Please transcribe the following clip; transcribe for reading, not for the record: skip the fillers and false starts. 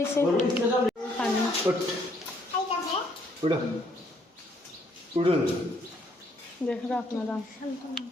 পানি। উঠুন। দেখরা আপনারা।